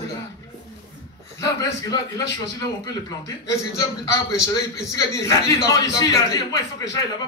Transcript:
L'arbre, est-ce qu'il a choisi là où on peut le planter? Est-ce que Nzambe arbre echoisaki esika nini? Il a dit non, ici, il a dit, moi, il faut que j'aille là-bas.